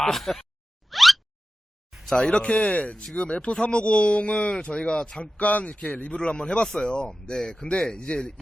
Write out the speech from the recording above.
자, 이렇게 지금 F350을 저희가 잠깐 이렇게 리뷰를 한번 해봤어요. 네, 근데 이제.